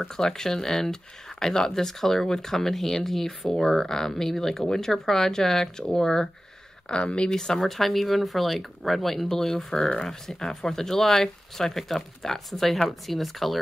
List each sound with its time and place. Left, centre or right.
0.1 s speech: centre
7.0 s speech: left
7.2 s speech: left
7.6 s speech: centre
9.3 s speech: centre